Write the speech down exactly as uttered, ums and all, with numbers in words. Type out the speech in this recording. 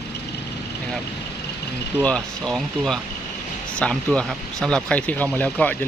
นะครับหนึ่งตัวสองตัว สามตัวครับสำหรับใครที่เข้ามาแล้วก็อย่า